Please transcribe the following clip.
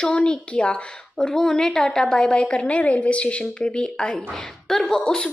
Show नहीं किया और वो उन्हें tata bye bye करने रेलवे स्टेशन पे भी आई। पर वो उस।